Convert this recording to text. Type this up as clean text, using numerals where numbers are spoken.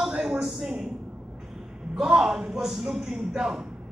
They were singing, God was looking down.